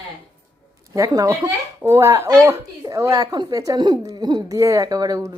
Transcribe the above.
দেখ না, ও ও ও এখন পেছন দিয়ে একেবারে উঠবে।